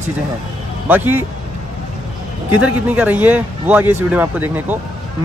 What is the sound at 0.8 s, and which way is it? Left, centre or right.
Speech, centre.